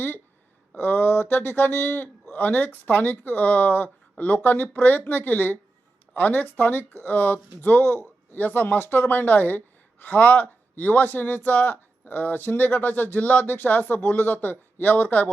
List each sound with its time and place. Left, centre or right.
0.8 s speech: left